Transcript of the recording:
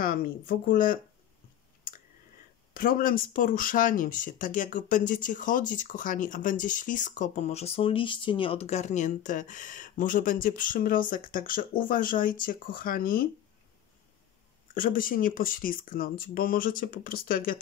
W ogóle problem z poruszaniem się, tak jak będziecie chodzić, kochani, a będzie ślisko, bo może są liście nieodgarnięte, może będzie przymrozek, także uważajcie, kochani, żeby się nie poślizgnąć, bo możecie po prostu, jak ja